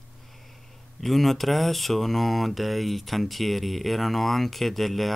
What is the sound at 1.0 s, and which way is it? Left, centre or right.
Speech, centre.